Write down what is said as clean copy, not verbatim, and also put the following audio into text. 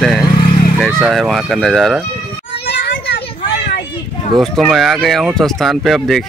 हैं कैसा है वहाँ का नज़ारा। दोस्तों मैं आ गया हूँ स्थान पे, अब देखिए।